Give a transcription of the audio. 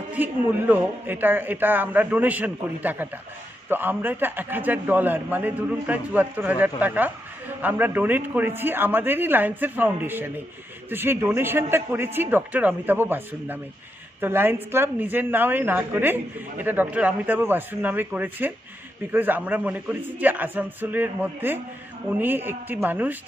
আর্থিক মূল্য এটা আমরা ডোনেশন করি টাকাটা। তো আমরা এটা $1000, মানে ধরুন প্রায় 74,000 টাকা আমরা ডোনেট করেছি আমাদেরই লায়ন্সের ফাউন্ডেশনে। তো সেই ডোনেশনটা করেছি ডক্টর অমিতাভ বাসুর নামে। তো লায়ন্স ক্লাব নিজের নামে না করে এটা ডক্টর অমিতাভ বাসুর নামে করেছেন, because আমরা মনে করেছি যে আসানসোলের মধ্যে উনি একটি মানুষ।